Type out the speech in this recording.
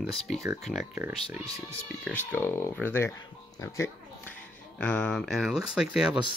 The speaker connector, so you see the speakers go over there. Okay. And it looks like they have a